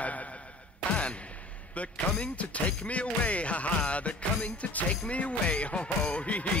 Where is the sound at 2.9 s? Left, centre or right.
Left.